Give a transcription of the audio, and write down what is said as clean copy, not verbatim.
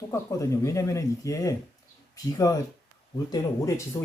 똑같거든요. 왜냐면은 이게 비가 올 때는 오래 지속.